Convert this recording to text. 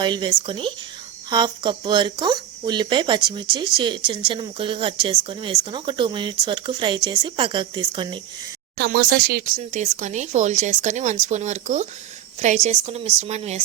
Oil వేసుకొని half cup వరకు ఉల్లిపాయ, పచ్చిమిర్చి చిన్న చిన్న ముక్కలుగా కట్ చేసుకొని వేసుకొని ఒక 2 మినిట్స్ వరకు ఫ్రై చేసి పక్కకు తీసుకోండి. సమోసా షీట్స్ని తీసుకొని ఫోల్డ్ చేసుకొని 1 స్పూన్ వరకు ఫ్రై చేసుకున్న మిశ్రమాన్ని.